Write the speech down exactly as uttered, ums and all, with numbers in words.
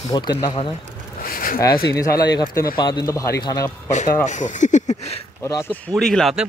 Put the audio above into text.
बहुत गंदा खाना है, ऐसे ही नहीं साला एक हफ्ते में पाँच दिन तो भारी खाना पड़ता है रात को। और रात को पूड़ी खिलाते हैं।